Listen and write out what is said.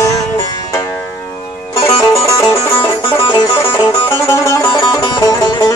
(no speech)